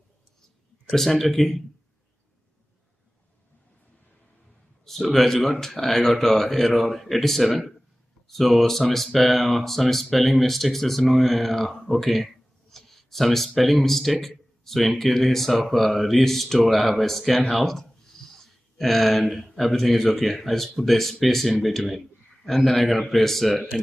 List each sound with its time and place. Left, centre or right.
0.8 s speech: centre
4.8 s speech: centre
11.9 s a sound: centre
13.6 s speech: centre